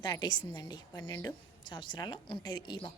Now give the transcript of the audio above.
దాటేసిందండి. 12 సంవత్సరాలు ఉంటాయి ఈ మొక్క.